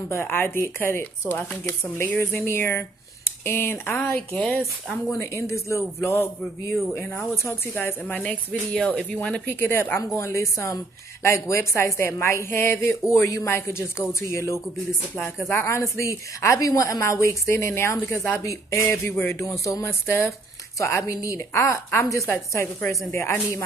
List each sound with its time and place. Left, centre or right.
0.1 s a woman's voice: left
4.1 s speech: centre
5.2 s a woman's voice: left
8.2 s speech: centre
9.5 s a woman's voice: left
19.0 s a woman's voice: left